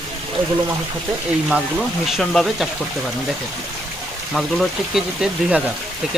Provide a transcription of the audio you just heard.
এগুলো মাছের সাথে এই মাছগুলো মিশ্রণভাবে চাষ করতে পারেন। দেখেন মাছগুলো হচ্ছে কেজিতে 2000 থেকে।